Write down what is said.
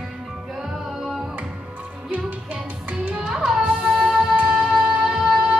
Go. You can see my heart.